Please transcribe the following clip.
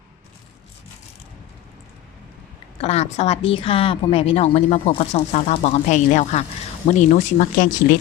กราบสวัสดีค่ะพ่อแม่พี่น้อง มื้อนี้มาพบกับช่องสาวลาวบ่อกำแพงอีกแล้วค่ะ มื้อนี้หนูสิมาแกงขี้เหล็ก